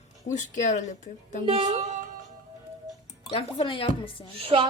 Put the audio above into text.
Guş Girl yapıyor. Ben Guş. Yankı falan yapmasın. Şu an.